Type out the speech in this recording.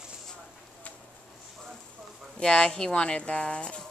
Yeah, he wanted that.